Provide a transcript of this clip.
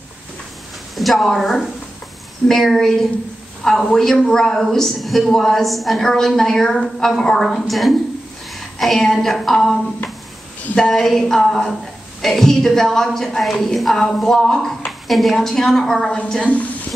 Daughter married William Rose, who was an early mayor of Arlington, and he developed a block in downtown Arlington.